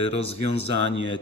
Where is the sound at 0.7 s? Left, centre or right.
Right.